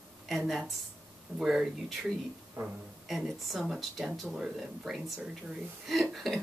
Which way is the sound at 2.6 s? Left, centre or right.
Right.